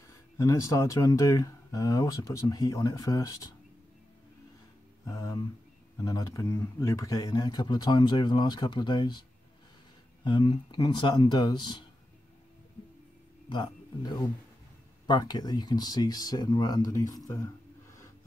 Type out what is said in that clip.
And then it started to undo. I also put some heat on it first, and then I'd been lubricating it a couple of times over the last couple of days. Once that undoes, that little bracket that you can see sitting right underneath the